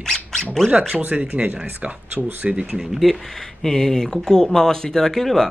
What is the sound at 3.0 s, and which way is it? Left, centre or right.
Speech, centre.